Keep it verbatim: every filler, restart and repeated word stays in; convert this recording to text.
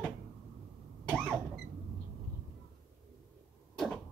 (no speech)